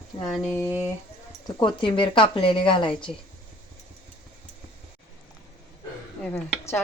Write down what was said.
आणि ते कोथिंबीर कापलेली घालायची. हे बघा.